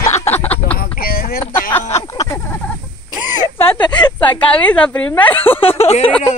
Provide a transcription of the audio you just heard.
Como que de verdad. Espérate, saca visa primero. Quiero ir a